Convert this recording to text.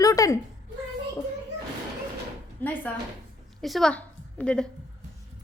പ്ലൂട്ടൻ. നൈസാ. ഇസുവാ, ഇതിട്.